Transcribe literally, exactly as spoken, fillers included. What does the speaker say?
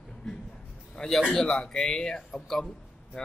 Nó giống như là cái ống cống.